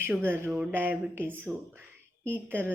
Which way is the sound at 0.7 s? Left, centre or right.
Right.